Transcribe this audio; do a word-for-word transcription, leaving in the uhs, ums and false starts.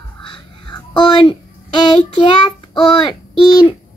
On a cat or in.